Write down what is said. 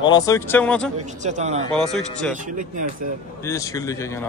Bolasi o'kitcha unachi? O'kitcha tana. Bolasi o'kitcha. 5 kunlik narsa. 5 kunlik ekan.